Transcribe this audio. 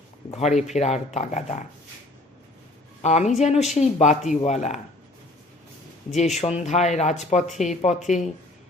ঘরে ফেরার তাগাদা। আমি যেন সেই বাতিওয়ালা, যে সন্ধ্যায় রাজপথে পথে।